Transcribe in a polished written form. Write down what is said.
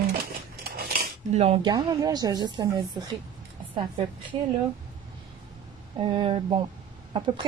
Longueur, là, je vais juste le mesurer. C'est à peu près, là, bon, à peu près.